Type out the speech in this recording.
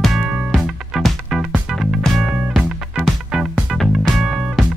(no speech)